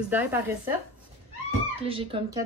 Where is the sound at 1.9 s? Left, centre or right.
Centre.